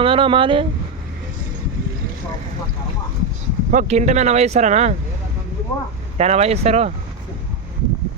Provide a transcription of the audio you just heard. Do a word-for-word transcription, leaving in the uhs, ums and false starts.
మాలి కింటం ఎనభై ఇస్తారనా? ఎనభై ఇస్తారు.